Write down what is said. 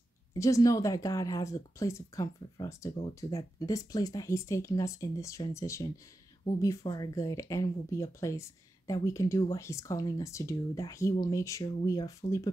Just know that God has a place of comfort for us to go to, that this place that he's taking us in this transition will be for our good and will be a place that we can do what he's calling us to do, that he will make sure we are fully prepared.